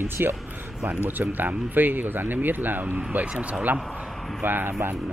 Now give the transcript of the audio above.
Triệu, bản 1.8V có giá niêm yết là 765 và bản.